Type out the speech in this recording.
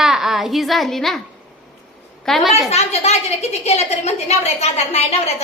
ही झाली ना, काय म्हणते? बस, आमच्या दाजीने किती केलं तरी म्हणते नवऱ्याचा आधार नाही, नवऱ्याचा.